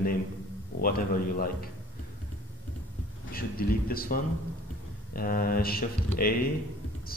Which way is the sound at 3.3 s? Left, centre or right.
Left.